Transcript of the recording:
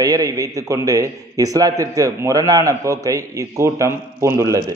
பெயரை வைத்துக்கொண்டு இஸ்லாத்திற்கு முரணான போக்கை இக்கூட்டம் பூண்டுள்ளது.